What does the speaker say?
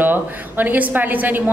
अनि यसपालि चाहिँ नि।